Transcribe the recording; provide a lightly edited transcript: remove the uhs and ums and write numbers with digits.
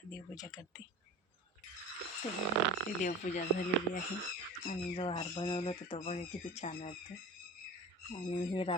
देवपूजा करते. तर ही आपली देवपूजा झालेली आहे आणि जो हार बनवला होता तो बघा किती छान वाटतो. आणि हे.